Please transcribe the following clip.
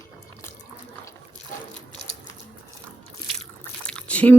Çim.